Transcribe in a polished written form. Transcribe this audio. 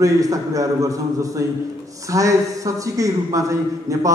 यस्ता कुराहरू गर्छौँ जसै सायद साँच्चीकै रूपमा चाहिँ नेपाल।